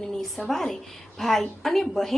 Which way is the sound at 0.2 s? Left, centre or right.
Centre.